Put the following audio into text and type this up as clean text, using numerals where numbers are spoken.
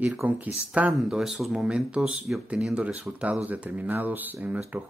Ir conquistando esos momentos y obteniendo resultados determinados en nuestro